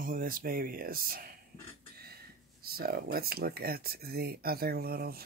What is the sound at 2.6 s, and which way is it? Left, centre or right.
Speech, right.